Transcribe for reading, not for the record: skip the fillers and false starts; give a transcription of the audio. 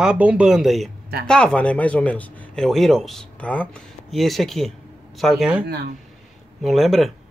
Bombando aí. Tá. Tava, né? Mais ou menos. É o Heroes, tá? E esse aqui, sabe quem é? Não. Não lembra?